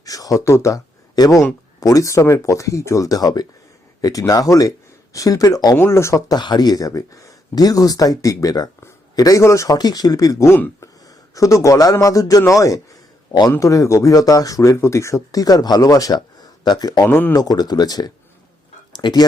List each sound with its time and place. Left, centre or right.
0.0 s speech: left
1.2 s speech: left
1.8 s speech: left
5.7 s speech: left
6.2 s a man's voice: left
9.4 s speech: left
9.7 s speech: left
10.4 s speech: left
10.8 s speech: left
13.6 s speech: left
16.6 s speech: left
17.1 s speech: left
17.3 s speech: left
18.9 s speech: left